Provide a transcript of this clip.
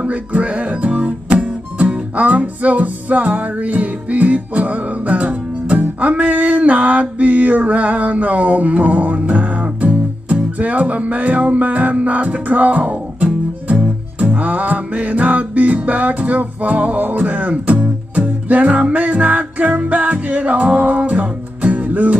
Regret. I'm so sorry, people, that I may not be around no more now. Tell the mailman not to call. I may not be back till fall, and then I may not come back at all. 'Cause